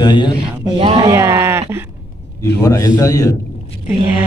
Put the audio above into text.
Aya. Aya. Di luar aya teu aya? Aya.